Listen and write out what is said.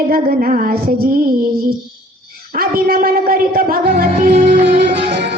गगनास जी. आदि नमन करीत भगवती.